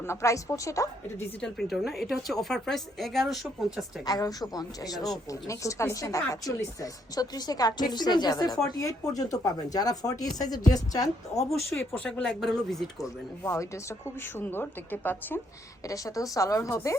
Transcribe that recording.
না। প্রাইস পড়ছে এটা? এটা ডিজিটাল প্রিন্টার না, এটা হচ্ছে অফার প্রাইস 1150 টাকা। 1150। ওকে, নেক্সট কালেকশন দেখাচ্ছি। 48 সাইজ। 36 থেকে 48 সাইজ অ্যাভেলেবল। 48 পর্যন্ত পাবেন। যারা 48 সাইজের ড্রেস চান, অবশ্যই এই পোশাকগুলো একবার হলেও ভিজিট করবেন। ওয়াও, এই ড্রেসটা খুবই সুন্দর দেখতে পাচ্ছেন। এটার সাথেও সালোয়ার হবে।